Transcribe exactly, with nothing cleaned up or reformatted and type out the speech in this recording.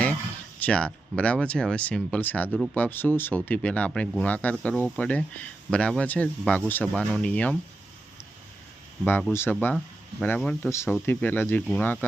ચાર, બરાબર છે. હવે સિમ્પલ સાદુરૂપ આપશું. સૌથી પહેલાં આપણે ગુણાકાર કરવો પડે, બરાબર છે. ભાગુસભાનો નિયમ, ભાગુસભા, બરાબર. તો સૌથી પહેલાં જે ગુણાકાર.